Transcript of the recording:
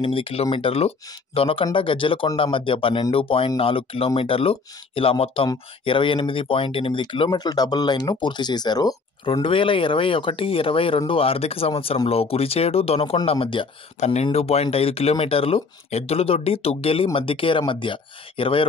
కిలోమీటర్లు, దొనకొండ గజ్జలకొండ మధ్య 12.4 కిలోమీటర్లు, ఇలా మొత్తం 28.8 కిలోమీటర్ల డబుల్ లైన్ను పూర్తి చేశారు. 2021-22 ఆర్థిక సంవత్సరంలో కురిచేడు దొనకొండ మధ్య 12.5 కిలోమీటర్లు, ఎద్దులదొడ్డి తుగ్గలి మద్దికేర మధ్య 22.